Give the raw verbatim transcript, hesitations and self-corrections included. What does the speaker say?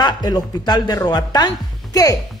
El hospital de Roatán, que